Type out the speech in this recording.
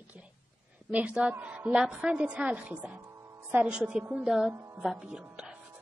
بگیره. مهرداد لبخند تلخی زد. سرشو تکون داد و بیرون رفت.